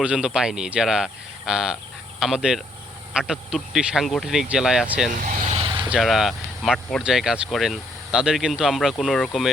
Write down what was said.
পর্যন্ত পাইনি। যারা আমাদের ৭৮টি সাংগঠনিক জেলায় আছেন, যারা মাঠ পর্যায়ে কাজ করেন, তাদের কিন্তু আমরা কোনো রকমের।